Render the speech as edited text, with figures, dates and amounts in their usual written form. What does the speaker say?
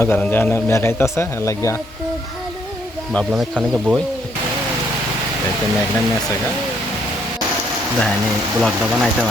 কারণ যে মেঘাইতেছে লাগিয়া ভাবলাম এখানে বই, তাইতে মেঘ নেমে আছে গা। দেখেনি ব্লগটা বানাইতে।